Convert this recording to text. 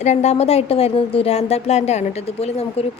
രണ്ടാമതായിട്ട് വരുന്നത് ദുരാന്ത പ്ലാന്റ് ആണ് കേട്ടോ. ഇതുപോലെ നമുക്കൊരു